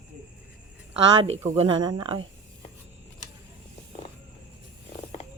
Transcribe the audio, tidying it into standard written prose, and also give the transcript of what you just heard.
Ah, di ko ganahan na oy.